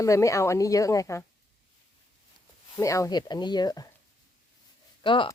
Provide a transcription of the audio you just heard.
เลยไม่เอาอันนี้เยอะไงคะ ไม่เอาเห็ดอันนี้เยอะ ก็